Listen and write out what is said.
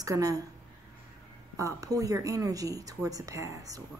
It's gonna pull your energy towards the past, or